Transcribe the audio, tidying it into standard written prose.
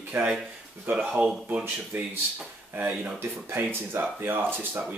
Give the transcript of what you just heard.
UK. We've got a whole bunch of these, you know, different paintings that the artists that we